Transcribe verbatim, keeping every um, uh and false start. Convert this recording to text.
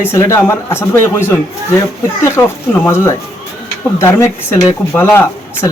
এই ছেলেটা আমার আসাদ ভাই কইছেন যে প্রত্যেক ওয়াক্ত নমাজও যায়, খুব ধার্মিক ছেলে, খুব ভালা ছেলে।